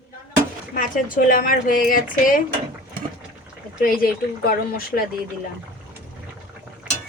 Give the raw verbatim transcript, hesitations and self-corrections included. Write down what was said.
মাছের ঝোল আমার হয়ে গেছে। একটু এই যে একটু গরম মশলা দিয়ে দিলাম।